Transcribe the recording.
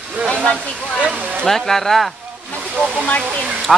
Ay, man si Kuan. Maria Clara. Man si Coco Martin. Ah,